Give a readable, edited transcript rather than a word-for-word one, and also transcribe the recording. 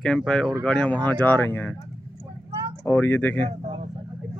Camp है और गाड़ियाँ वहाँ जा रही हैं। और ये देखें।